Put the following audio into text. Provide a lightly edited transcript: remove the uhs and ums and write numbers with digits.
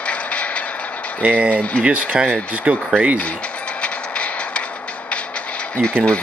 And you just kind of just go crazy. You can